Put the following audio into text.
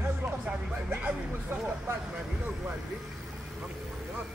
Harry was such a bad man. He knows what I did.